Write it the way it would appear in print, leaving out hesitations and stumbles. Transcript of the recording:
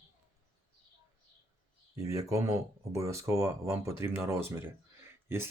І в якому обов'язково вам потрібно розміри. Якщо